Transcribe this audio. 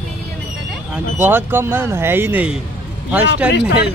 बहुत कम है ही नहीं, फर्स्ट टाइम।